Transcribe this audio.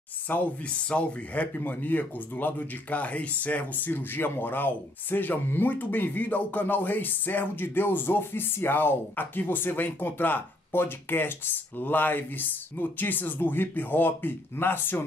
Salve, salve, rap maníacos, do lado de cá, Rei Servo Cirurgia Moral. Seja muito bem-vindo ao canal Rei Servo de Deus Oficial. Aqui você vai encontrar podcasts, lives, notícias do hip hop nacional.